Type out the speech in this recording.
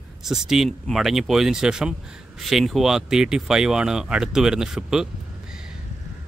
16 മടങ്ങിപ്പോയതിന് ശേഷം ഷെൻഹുവ 35 ആണ് അടുത്തു വരുന്ന ഷിപ്പ്.